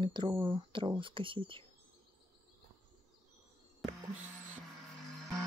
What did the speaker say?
Метровую траву скосить. Аркус.